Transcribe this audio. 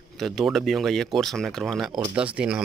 तो 2 डब्बियों का ये कोर्स हमने करवाना है और 10 दिन हम।